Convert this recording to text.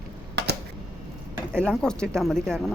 എല്ലാം കുറച്ചിട്ടാൽ മതി, കാരണം.